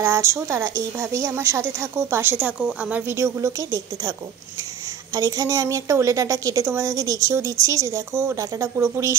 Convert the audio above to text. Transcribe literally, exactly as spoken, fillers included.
আছো তারা এইভাবেই আমার সাথে থাকো, পাশে থাকো, আমার ভিডিওগুলোকে দেখতে থাকো। আর এখানে আমি একটা ওলে ডাঁটা কেটে তোমাদেরকে দেখিয়েও দিচ্ছি যে দেখো ডাঁটাটা পুরোপুরি।